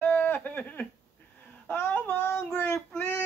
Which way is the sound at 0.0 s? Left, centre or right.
Left.